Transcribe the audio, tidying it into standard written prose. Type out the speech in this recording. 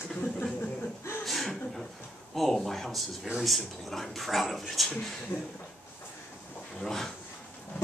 You know? Oh, my house is very simple and I'm proud of it. You know?